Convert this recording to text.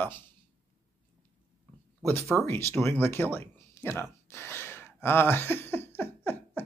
With furries doing the killing, you know.